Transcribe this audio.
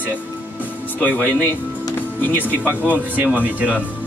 С той войны и низкий поклон всем вам, ветеранам.